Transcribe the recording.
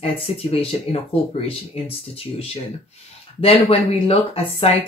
situation in a corporation institution. Then when we look at